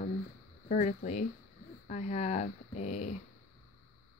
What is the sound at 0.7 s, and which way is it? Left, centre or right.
Speech, left.